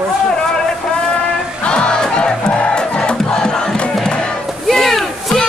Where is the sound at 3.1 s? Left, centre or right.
Centre.